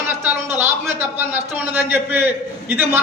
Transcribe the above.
నష్టాలు ఉండవు, లాభమే తప్ప నష్టం ఉండదని చెప్పి ఇది మన.